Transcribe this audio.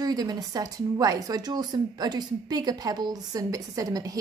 Drew them in a certain way. So I drew some bigger pebbles and bits of sediment